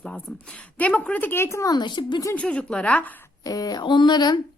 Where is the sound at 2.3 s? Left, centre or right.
Left.